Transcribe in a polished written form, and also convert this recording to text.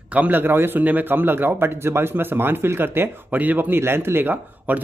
कम लग रहा हो या सुनने में कम लग रहा हो, बट जब आप इसमें सामान फिल करते हैं और ये जब अपनी लेंथ लेगा और